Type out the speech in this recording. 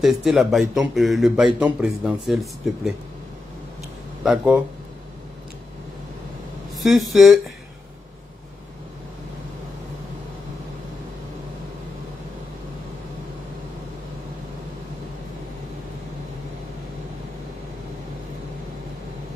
Tester le bâton présidentiel, s'il te plaît. D'accord? Sur ce,